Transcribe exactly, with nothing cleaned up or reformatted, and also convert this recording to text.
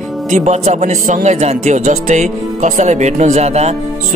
ती बच्चा पनि सँगै जान्थ्यो। जस्तै कसैलाई भेट्न जाँदा।